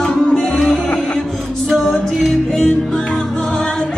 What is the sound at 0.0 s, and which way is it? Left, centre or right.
Music, centre.